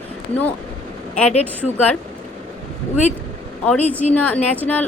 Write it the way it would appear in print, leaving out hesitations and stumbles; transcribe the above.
No added sugar, with original natural.